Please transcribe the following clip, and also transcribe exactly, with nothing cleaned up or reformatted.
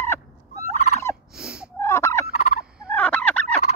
(no speech)